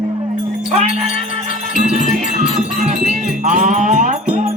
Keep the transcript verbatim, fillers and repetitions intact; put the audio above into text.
ఆ.